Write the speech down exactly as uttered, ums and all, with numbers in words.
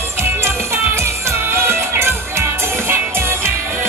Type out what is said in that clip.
หลับตาเห็นหมอรูปหล่อถือแค่เดินมา